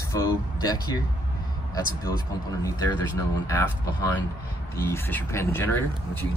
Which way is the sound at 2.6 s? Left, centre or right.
Centre.